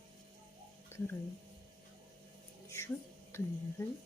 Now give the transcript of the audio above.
3, 4.